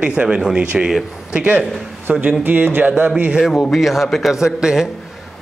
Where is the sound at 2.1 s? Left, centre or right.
Right.